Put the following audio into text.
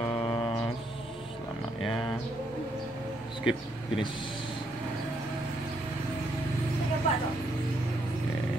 Lama ya. Skip, finish. Oke.